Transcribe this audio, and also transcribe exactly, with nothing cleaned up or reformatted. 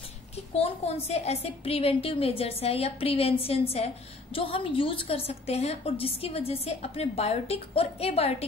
कि कौन कौन से ऐसे प्रिवेंटिव मेजर्स है या प्रिवेंशंस है जो हम यूज कर सकते हैं और जिसकी वजह से अपने बायोटिक और एबायोटिक।